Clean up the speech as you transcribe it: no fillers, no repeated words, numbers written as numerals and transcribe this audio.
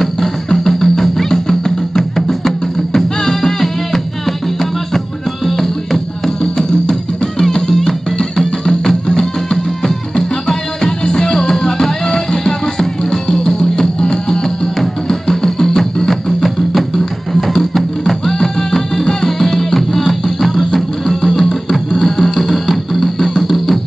(no speech)